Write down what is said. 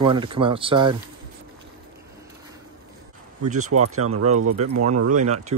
Wanted to come outside. We just walked down the road a little bit more and we're really not too